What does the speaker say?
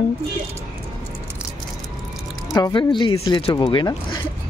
Trophy मिली इसलिए चुप हो गई ना।